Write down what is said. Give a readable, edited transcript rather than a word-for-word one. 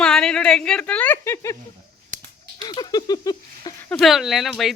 ಮಾನಿ ನೋಡಿ ಹೆಂಗಿರ್ತಾಳೆ. ಅವಳನ್ನೇನೋ ಬೈ.